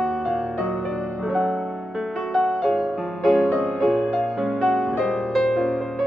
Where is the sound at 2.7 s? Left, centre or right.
Centre.